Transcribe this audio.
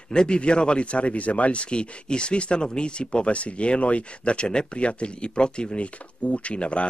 Ne bi vjerovali carevi zemaljski i svi stanovnici po vasiljenoj da će neprijatelj i protivnik ući na vrata.